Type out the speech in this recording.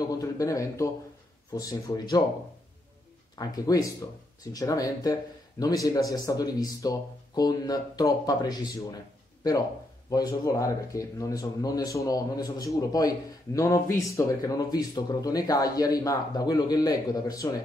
Contro il Benevento fosse in fuorigioco. Anche questo, sinceramente, non mi sembra sia stato rivisto con troppa precisione. Però voglio sorvolare perché non ne sono sicuro. Poi non ho visto, perché non ho visto Crotone Cagliari, ma da quello che leggo da persone